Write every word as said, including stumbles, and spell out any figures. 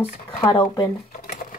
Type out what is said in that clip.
Cut open.